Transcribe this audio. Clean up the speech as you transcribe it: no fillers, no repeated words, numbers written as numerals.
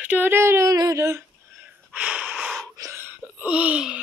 Da, da, da, da, da.